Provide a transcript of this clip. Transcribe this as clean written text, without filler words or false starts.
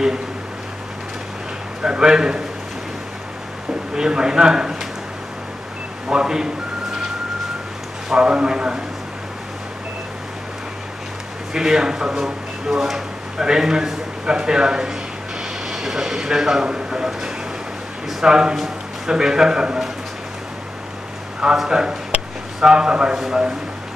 Advice है। तो ये महीना है, बहुत ही पावन महीना है, इसीलिए हम सब लोग जो अरेंजमेंट्स करते आ रहे हैं, जैसा पिछले सालों की तरह इस साल भी उससे बेहतर करना, खासकर साफ सफाई के बारे में।